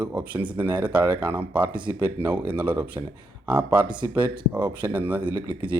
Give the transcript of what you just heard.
ഓപ്ഷൻസിന് നേരെ താഴെ കാണാം പാർട്ടിസിപ്പേറ്റ് now എന്നുള്ളൊരു ഓപ്ഷൻ. ആ പാർട്ടിസിപ്പേറ്റ് ഓപ്ഷൻ എന്ന ഇതിൽ ക്ലിക്ക് ചെയ്യുമ്പോൾ.